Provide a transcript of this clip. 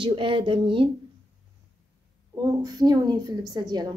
ادميين وفنيونين في اللبسه ديالهم.